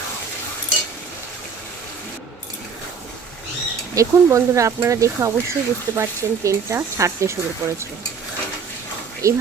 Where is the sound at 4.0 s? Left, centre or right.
Right.